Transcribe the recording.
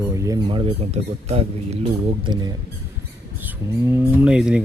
ಏನು ಮಾಡಬೇಕು ಅಂತ ಗೊತ್ತಾಗದೆ ಎಲ್ಲೂ ಹೋಗ್ದೇನೆ ಸುಮ್ಮನೆ ಇದ್ದೀನಿ.